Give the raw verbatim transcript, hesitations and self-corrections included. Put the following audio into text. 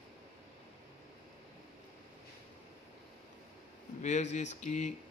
Viewers, इसकी।